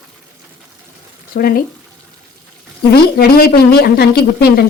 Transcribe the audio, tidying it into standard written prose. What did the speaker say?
చూడండి, ఇది రెడీ అయిపోయింది అంటానికి గుర్తు ఏంటంటే.